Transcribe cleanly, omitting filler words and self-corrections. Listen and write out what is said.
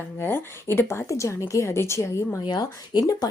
இதை பார்த்து ஜானகி அதிர்ச்சியாகி, மாயா என்ன